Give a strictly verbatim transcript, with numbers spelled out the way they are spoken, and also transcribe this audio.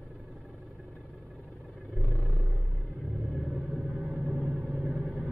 (no speech)